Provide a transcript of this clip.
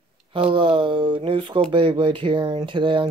Hello, New School Beyblade here, and today I'm